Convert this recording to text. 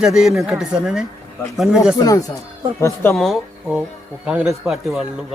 అది నేను కట్టిస్తానని మనం చేస్తాను సార్. ప్రస్తుతము కాంగ్రెస్ పార్టీ వాళ్ళు.